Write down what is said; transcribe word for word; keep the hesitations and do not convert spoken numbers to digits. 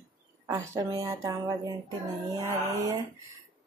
आज तो मैं यहाँ काम वाली आंटी नहीं आ रही है।